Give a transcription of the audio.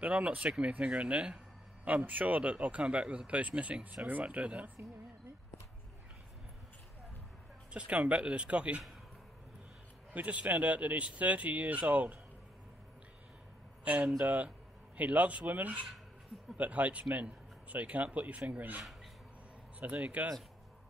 But I'm not sticking my finger in there. I'm sure that I'll come back with a piece missing, so we won't do that. Just coming back to this cocky. We just found out that he's 30 years old. And he loves women, but hates men. So you can't put your finger in there. So there you go.